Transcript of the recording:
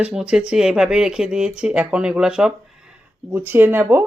মুছেছি, এইভাবেই রেখে দিয়েছি। এখন এগুলো সব গুছিয়ে নেব।